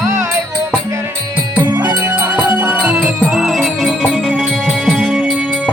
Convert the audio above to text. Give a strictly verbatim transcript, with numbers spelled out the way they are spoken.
ஓம் ஐங்கரனே.